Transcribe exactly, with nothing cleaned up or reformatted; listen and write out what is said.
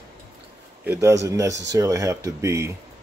It doesn't necessarily have to be.